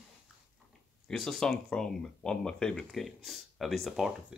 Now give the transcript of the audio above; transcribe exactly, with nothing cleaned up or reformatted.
It's a song from one of my favorite games, at least a part of it.